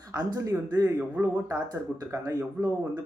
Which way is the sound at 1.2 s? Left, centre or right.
Right.